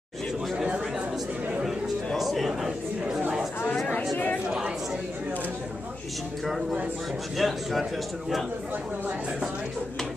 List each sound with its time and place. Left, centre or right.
2.1 s speech: centre
3.7 s speech: left
4.5 s speech: centre
7.3 s speech: centre